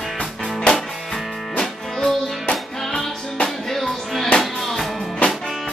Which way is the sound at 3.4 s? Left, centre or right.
Centre.